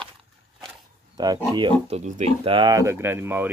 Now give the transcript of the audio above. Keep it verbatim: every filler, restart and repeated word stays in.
Tá aqui, ó, todos deitados, a grande maioria.